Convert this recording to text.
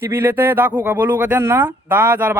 Bill येते, दाखवू का, बोलू का त्यांना? 10,000.